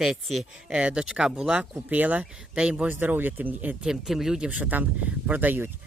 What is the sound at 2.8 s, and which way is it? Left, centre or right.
Speech, right.